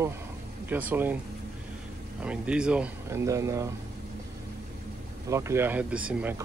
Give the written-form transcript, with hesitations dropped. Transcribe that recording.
Gasoline, I mean diesel, and then luckily I had this in my